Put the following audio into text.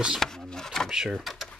I'm not too sure.